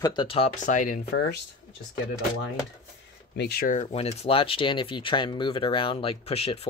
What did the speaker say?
Put the top side in first, just get it aligned. Make sure when it's latched in, if you try and move it around, like push it forward.